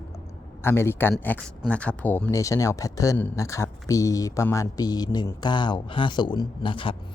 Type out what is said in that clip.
American Axe นะครับผม National Pattern นะครับ ปีประมาณปี 1950 นะครับ